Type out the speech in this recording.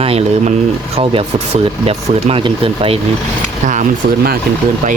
าย หรือมันเข้าแบบฝืดๆแบบฝืดมากจนเกินไป ถ้าหากมันฝืดมากจนเกินไป